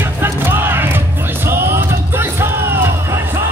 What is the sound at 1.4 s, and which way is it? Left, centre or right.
Music, right.